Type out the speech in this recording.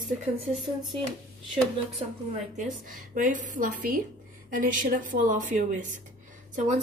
The consistency should look something like this, very fluffy, and it shouldn't fall off your whisk. So once